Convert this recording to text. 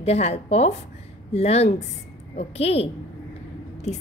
The help of lungs. Okay. The